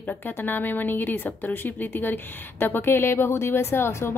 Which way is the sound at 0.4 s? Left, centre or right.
Left.